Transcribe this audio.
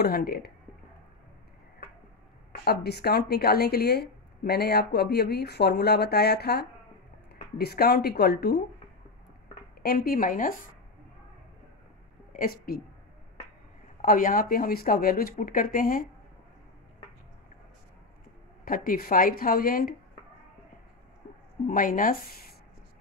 400। अब डिस्काउंट निकालने के लिए मैंने आपको अभी अभी फॉर्मूला बताया था, discount equal to MP minus SP। अब यहाँ पे हम इसका वैल्यूज पुट करते हैं, 35,000 माइनस।